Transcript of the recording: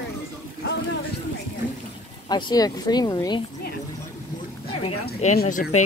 Oh no, there's some right here. I see a creamery. Yeah. There we go. And there's a